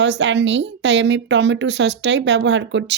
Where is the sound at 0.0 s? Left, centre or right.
Right.